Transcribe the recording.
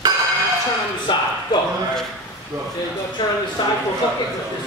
Turn on your side. Go. There you go. Turn on your side. Go hook it with this.